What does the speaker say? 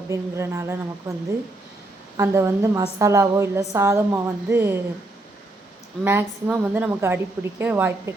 அப்படிங்கிறனால நமக்கு வந்து அந்த வந்து மசாலாவோ இல்லை சாதமோ வந்து மேக்ஸிமம் வந்து நமக்கு அடி பிடிக்க வாய்ப்பே.